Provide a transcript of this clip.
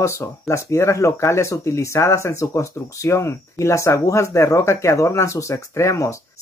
Las piedras locales utilizadas en su construcción y las agujas de roca que adornan sus extremos.